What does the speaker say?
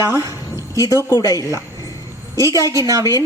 ಇದು ಕೂಡ ಇಲ್ಲ. ಹೀಗಾಗಿ ನಾವೇನು